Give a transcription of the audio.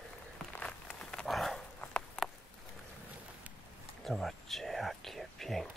O. Zobaczcie, jakie piękne.